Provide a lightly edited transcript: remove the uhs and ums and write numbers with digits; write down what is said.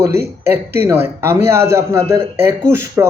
বলি, একটি নয়, আমি আজ আপনাদের 21।